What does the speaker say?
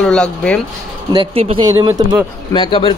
লাগবে। দেখতেই পাচ্ছেন এই রুমে তো মেকআপের।